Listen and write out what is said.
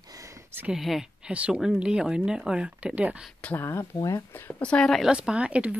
Skal have solen lige i øjnene, og den der klare bruger jeg. Og så er der ellers bare et